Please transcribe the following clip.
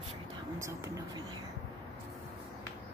That one's opened over there.